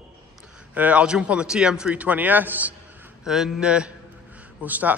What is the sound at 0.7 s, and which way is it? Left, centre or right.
A man's voice, centre.